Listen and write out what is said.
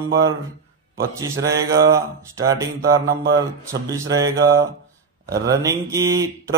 Number 25 रहेगा, starting तार number 26 रहेगा। रनिंग की।